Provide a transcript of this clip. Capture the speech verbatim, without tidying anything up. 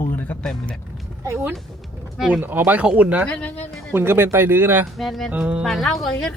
มือเลยก็เต็มเลยเนี่ย ไออุ่น อุ่นอ๋อบ้านเขาอุ่นนะ แม่นแม่นแม่นแม่น อุ่นก็เป็นไตลื้อนะ แม่นแม่น เออ บ้านเล่าก็เฮ็ด